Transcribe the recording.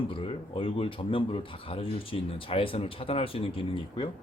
얼굴 전면부를 다 가려줄 수 있는 자외선을 차단할 수 있는 기능이 있고요.